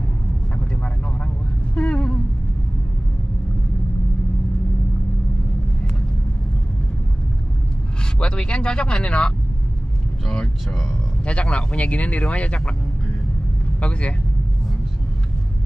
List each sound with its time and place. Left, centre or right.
1.8 s a sound: centre
8.2 s speech: centre
13.7 s speech: centre